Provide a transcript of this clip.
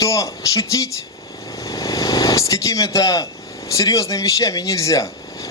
То шутить с какими-то серьезными вещами нельзя.